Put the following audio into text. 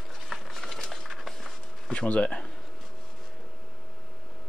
Which one's that?